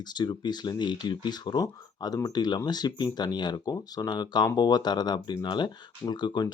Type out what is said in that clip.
60 ருபீஸ்லேருந்து 80 rupees வரும். அது மட்டும் இல்லாமல் ஷிப்பிங் தனியாக இருக்கும். ஸோ நாங்கள் காம்போவாக தரது அப்படின்னால உங்களுக்கு கொஞ்சம்.